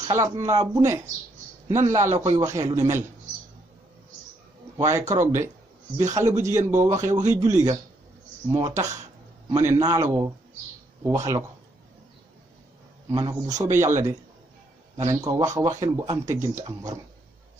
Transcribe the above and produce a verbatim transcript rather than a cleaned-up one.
Xalaat naa bu ne nan laa la koy waxee lu ne mel, waaye keroog de bi xale bu jigéen boo waxee waxi julli ga moo tax ma ne naa la woo wax la ko. Ma ne ko bu soobee Yàlla de danañ ko wax waxin bu am teggin te am worma.